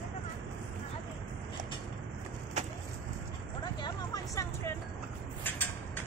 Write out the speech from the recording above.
我来给他们换项圈。